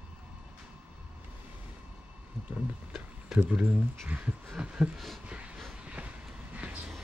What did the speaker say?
全部手ぶれに。